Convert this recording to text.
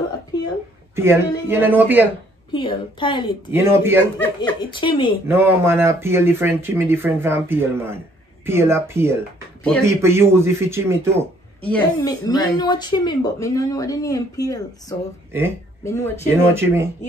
A pail? Pail? You don't know pail? Pail, toilet. You know pail? Chimney. No, man, a pail different, chimney different from pail, man. Pail a pail. But people use it for chimney too. Yes. Then me know chimney, but me don't know the name pail. So. Eh? Me know chimney. You know chimney?